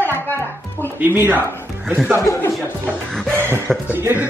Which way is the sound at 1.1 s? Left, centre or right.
Right.